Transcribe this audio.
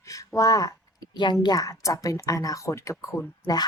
ว่ายังอยากจะเป็นอนาคตกับคุณนะคะ